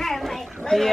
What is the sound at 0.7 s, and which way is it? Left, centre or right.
Speech, left.